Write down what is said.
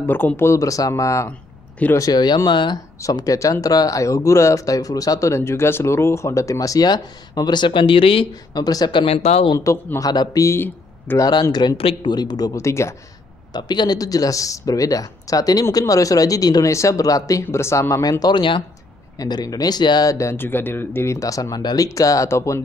Berkumpul bersama Hiroshi Aoyama, Somkiat Chantra, Ai Ogura, Futayo Furusato, dan juga seluruh Honda Team Asia, mempersiapkan diri, mempersiapkan mental untuk menghadapi gelaran Grand Prix 2023. Tapi kan itu jelas berbeda. Saat ini mungkin Mario Suryo Aji di Indonesia berlatih bersama mentornya yang dari Indonesia dan juga di lintasan Mandalika ataupun